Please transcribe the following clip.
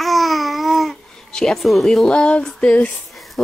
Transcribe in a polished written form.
She absolutely loves this.